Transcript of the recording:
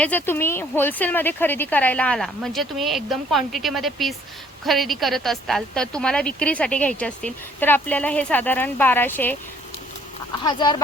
हे जर तुम्ही होलसेलमध्ये खरेदी करायला आला, म्हणजे तुम्ही एकदम क्वांटिटीमध्ये पीस खरेदी करत असाल, तर तुम्हाला विक्रीसाठी घ्यायचे असतील तर आपल्याला हे साधारण 1200, 1000.